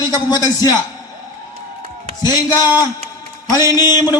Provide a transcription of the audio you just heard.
Kabupaten Siak. Sehingga hal ini mudah.